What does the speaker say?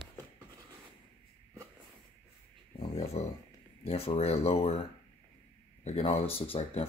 And we have the infrared lower. Again, all this looks like the